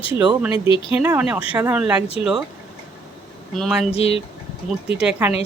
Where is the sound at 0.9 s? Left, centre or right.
Centre.